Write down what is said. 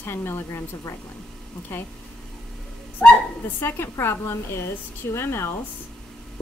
10 milligrams of Reglan, okay? So the second problem is 2 mLs.